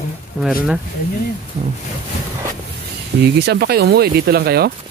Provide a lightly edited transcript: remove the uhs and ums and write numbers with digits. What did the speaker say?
Meron na. Ayun yun. Oh. Sige, saan pa kayo umuwi? Dito lang kayo?